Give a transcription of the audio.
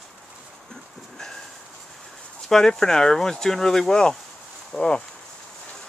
That's about it for now. Everyone's doing really well. Oh.